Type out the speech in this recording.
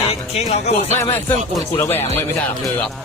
เค้กเราก็ กูไม่ซึ่งกูระแวงเว้ยไม่ใช่หรอกคือแบบ